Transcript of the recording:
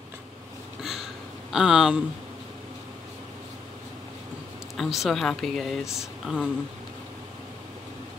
I'm so happy, guys.